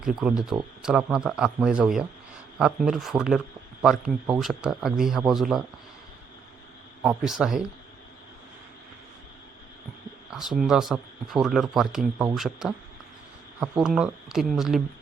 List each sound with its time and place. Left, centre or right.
0.0 s speech: centre
7.0 s speech: centre
10.6 s speech: centre